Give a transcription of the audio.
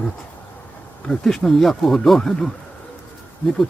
Практично ніякого догляду не потрібно.